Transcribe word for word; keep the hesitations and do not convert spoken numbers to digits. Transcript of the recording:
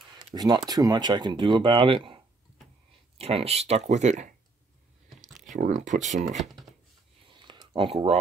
There's not too much I can do about it. Kind of stuck with it. So we're gonna put some of Uncle Rob.